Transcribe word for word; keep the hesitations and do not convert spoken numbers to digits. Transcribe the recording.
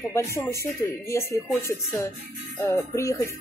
По большому счету, если хочется э, приехать в